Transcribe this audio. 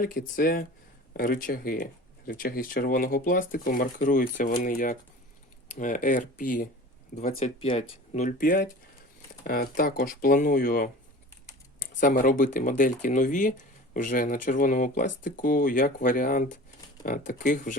Це рычаги. Рычаги з червоного пластику. Маркируються вони як RP2505. Також планую саме робити модельки нові вже на червоному пластику, як варіант таких вже.